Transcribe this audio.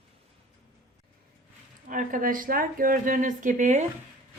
Arkadaşlar, gördüğünüz gibi.